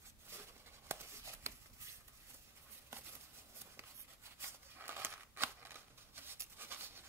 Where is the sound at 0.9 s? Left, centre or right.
Right.